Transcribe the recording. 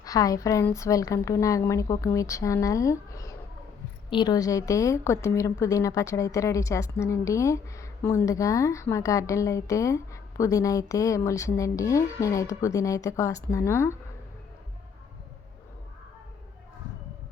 Hi friends, welcome to Nagamani cooking with channel. ఈరోజైతే కొత్తిమీర పుదీనా పచ్చడి అయితే రెడీ చేస్తున్నానండి. ముందుగా మా గార్డెన్లో అయితే పుదీనా అయితే మొలిచిందండి. నేనైతే పుదీనా అయితే కోస్తున్నాను.